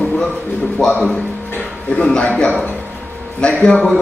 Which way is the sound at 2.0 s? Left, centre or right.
Centre.